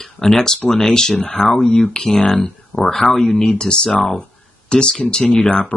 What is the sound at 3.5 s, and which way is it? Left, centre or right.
Speech, left.